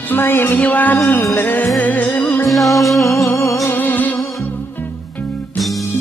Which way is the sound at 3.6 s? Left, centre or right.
Left.